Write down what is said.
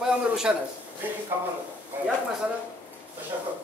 پیام روشن است. یک مسئله. تشکر.